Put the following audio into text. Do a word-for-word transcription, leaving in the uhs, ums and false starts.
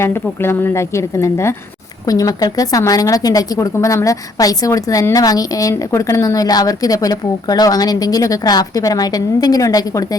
രണ്ട് പൂക്കൾ നമ്മൾ ഉണ്ടാക്കിയെടുക്കുന്നുണ്ട്. കുഞ്ഞുമക്കൾക്ക് സമ്മാനങ്ങളൊക്കെ ഉണ്ടാക്കി കൊടുക്കുമ്പോൾ നമ്മൾ പൈസ കൊടുത്ത് തന്നെ വാങ്ങി കൊടുക്കണമെന്നൊന്നുമില്ല. അവർക്ക് ഇതേപോലെ പൂക്കളോ അങ്ങനെ എന്തെങ്കിലുമൊക്കെ ക്രാഫ്റ്റ് പരമായിട്ട് എന്തെങ്കിലും ഉണ്ടാക്കി കൊടുത്തു.